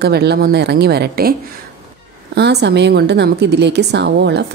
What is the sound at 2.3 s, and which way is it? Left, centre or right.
A woman's voice, right.